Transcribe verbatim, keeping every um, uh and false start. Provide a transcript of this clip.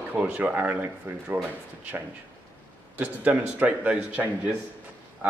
Cause your arrow length or your draw length to change. Just to demonstrate those changes,